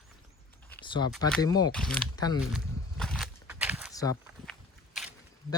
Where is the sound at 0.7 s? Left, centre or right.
Centre.